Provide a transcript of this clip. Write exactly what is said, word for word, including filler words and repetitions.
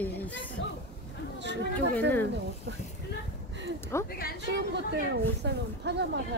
있어. 이쪽에는 어? 추운 것 때문에 옷 사면 파자마.